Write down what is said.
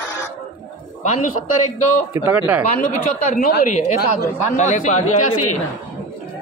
92 70 1 2। कितना कट्टा है? 92 75 9 बोरी है। 7 92 80 85।